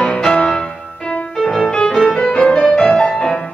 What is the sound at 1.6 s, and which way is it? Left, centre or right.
Music, centre.